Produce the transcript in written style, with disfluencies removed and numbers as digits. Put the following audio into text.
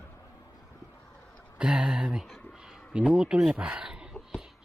Grabe. Pinutol niya pa.